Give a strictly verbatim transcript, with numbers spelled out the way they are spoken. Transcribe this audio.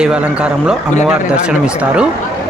అలంకారంలో అమ్మవారు దర్శనమిస్తారు.